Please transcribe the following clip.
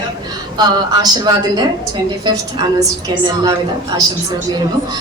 ആശീർവാദിന്റെ 25th ആനിവേഴ്സറിക്ക് എന്റെ എല്ലാവിധ ആശംസകളും നേരുന്നു.